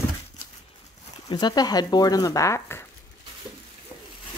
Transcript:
Is that the headboard on the back?